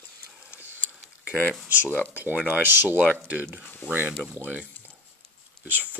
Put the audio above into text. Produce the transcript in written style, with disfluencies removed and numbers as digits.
Okay, so that point I selected randomly is